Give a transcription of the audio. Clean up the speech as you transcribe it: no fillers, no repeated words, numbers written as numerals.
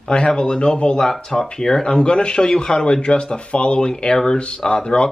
I have a Lenovo laptop here. I'm going to show you how to address the following errors. They're all